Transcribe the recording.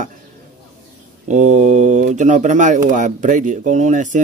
ဟိုကျွန်တော်ပထမဟိုဟာ brake တွေအကုန်လုံးလဲဆင်း။